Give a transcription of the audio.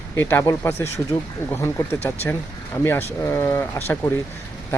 এই ট্রাভেল পাসের সুযোগ গ্রহণ করতে চাচ্ছেন, আমি আশা করি।